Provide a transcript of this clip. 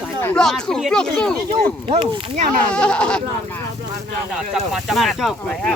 Blok ku, blok ku.